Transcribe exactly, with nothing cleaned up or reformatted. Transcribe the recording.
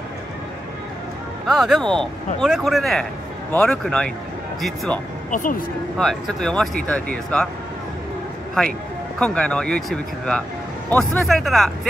まあでも、はい、俺これね、悪くないんだよ、実は。あ、そうですか。はい、ちょっと読ませていただいていいですか。はい、今回の YouTube 企画がおすすめされたら。